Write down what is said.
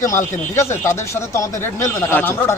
মাল কেনে, ঠিক আছে, তাদের সাথে তো আমাদের রেট মিলবে না, কারণ আমরা।